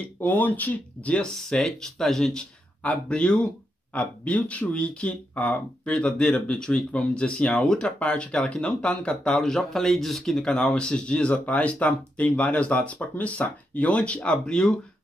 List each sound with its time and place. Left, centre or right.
0.2 s speech: left
1.2 s speech: centre
2.8 s speech: left